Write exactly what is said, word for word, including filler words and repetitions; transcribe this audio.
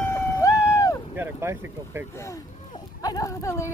Woo! Got a bicycle picture. I know the lady.